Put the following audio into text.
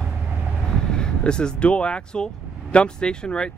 This is dual axle dump station right